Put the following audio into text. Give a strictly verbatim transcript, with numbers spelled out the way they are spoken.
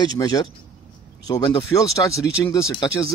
Measure. So when the fuel starts reaching this, it touches